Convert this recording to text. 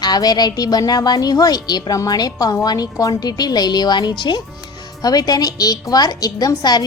આ વેરાયટી બનાવવાની હોય એ પ્રમાણે પૌવાની ક્વોન્ટિટી લઈ લેવાની છે. હવે તેને એકવાર એકદમ સારી